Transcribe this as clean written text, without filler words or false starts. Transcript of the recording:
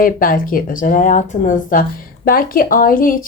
Belki özel hayatınızda, belki aile